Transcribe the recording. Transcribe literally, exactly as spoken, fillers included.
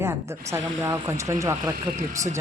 అర్ధం సగం కొంచెం కొంచెం అక్కడక్కడ క్లిప్స్.